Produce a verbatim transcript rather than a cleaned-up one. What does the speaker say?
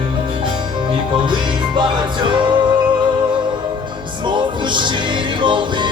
І коли в багатьох змовкнуть щирі молитви.